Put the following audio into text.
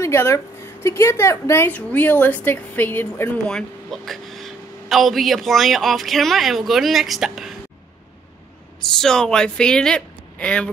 Together to get that nice realistic faded and worn look. I'll be applying it off camera and we'll go to the next step. So I faded it and we're